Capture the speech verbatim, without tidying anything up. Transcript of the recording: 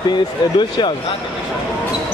Tem esse, é dois Thiago.